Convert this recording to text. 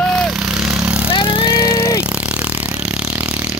Battery!